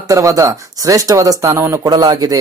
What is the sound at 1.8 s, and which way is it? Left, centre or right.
Speech, right.